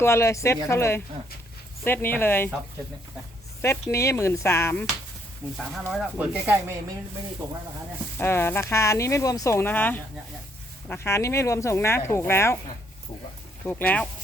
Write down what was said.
ตัวเลยเซตเขาเลย อ่ะ เซตนี้เลย ครับเซ็ตนี้ไป เซตนี้13,000 13,500แล้วเปิดใกล้ๆไม่ได้ส่งแล้วราคาเนี่ย ราคานี้ไม่รวมส่งนะคะ เนี่ย ราคานี้ไม่รวมส่งนะ ถูกแล้ว อ่ะถูกแล้ว ถูกแล้ว